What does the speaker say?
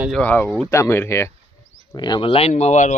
જો હા ઉતામળ છે, આમાં લાઈનમાં વારો.